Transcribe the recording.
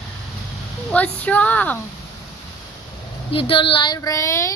What's wrong? You don't like rain?